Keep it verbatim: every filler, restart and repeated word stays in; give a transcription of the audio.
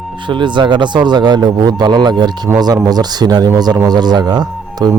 Actually জায়গাটা চর জায়গা হইলেও বহুত ভালো লাগে আর কি, মজার মজার সিনারি, মজার মজার জায়গা। তো।